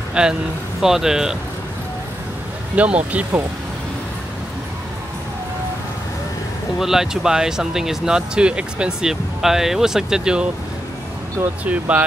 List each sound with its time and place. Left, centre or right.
0.1 s speech: centre
2.7 s speech: centre
6.8 s speech: centre
11.6 s speech: centre